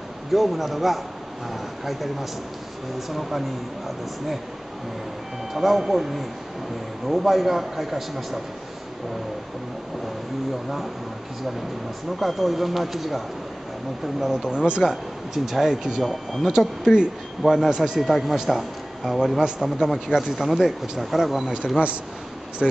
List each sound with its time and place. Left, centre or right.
0.3 s a man's voice: centre
5.5 s a man's voice: centre
12.2 s a man's voice: centre
14.2 s a man's voice: centre
14.5 s speech: right
14.8 s a man's voice: centre
16.1 s a man's voice: centre
16.4 s a man's voice: centre
17.4 s a man's voice: centre
17.6 s a man's voice: centre
22.6 s a man's voice: centre